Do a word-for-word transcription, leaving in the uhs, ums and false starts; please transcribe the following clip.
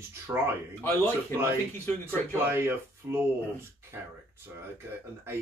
Trying. I like him. I think he's doing a great job. To play a flawed character, an